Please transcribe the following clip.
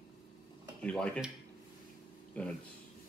Do you like it? Then it's.